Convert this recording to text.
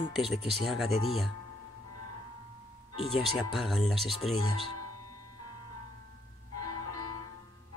Antes de que se haga de día y ya se apagan las estrellas.